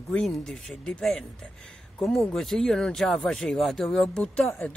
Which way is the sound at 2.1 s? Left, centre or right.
Centre.